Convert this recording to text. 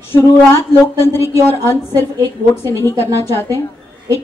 शुरुआत लोकतंत्र की और अंत सिर्फ एक वोट से नहीं करना चाहते। एक।